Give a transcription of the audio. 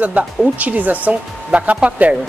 Da utilização da capa térmica.